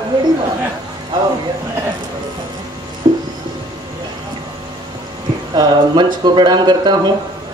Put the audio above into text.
मंच को प्रणाम करता हूँ।